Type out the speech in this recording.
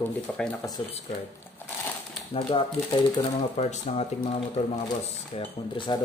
Kung di pa kayo nakasubscribe. Nag-update tayo dito ng mga parts ng ating mga motor mga boss. Kaya kung interesado